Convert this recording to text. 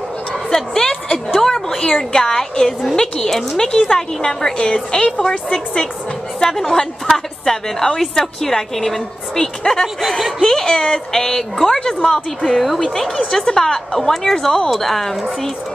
So this adorable eared guy is Mickey, and Mickey's ID number is A4667157. Oh, he's so cute I can't even speak. He is a gorgeous Maltipoo. We think he's just about 1 year old. So he's